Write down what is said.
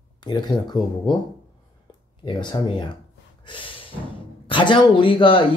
이렇게 해서 그어보고 얘가 3이야. 가장 우리가